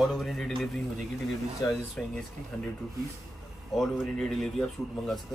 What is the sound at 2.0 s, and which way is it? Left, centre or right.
Speech, centre.